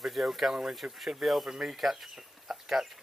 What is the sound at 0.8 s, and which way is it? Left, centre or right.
Speech, right.